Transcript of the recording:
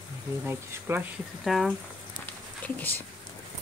Weer netjes plasje gedaan. Kijk eens.